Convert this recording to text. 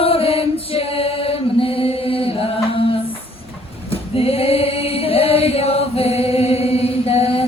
Ciemny las. Wyjdę, jo wyjdę.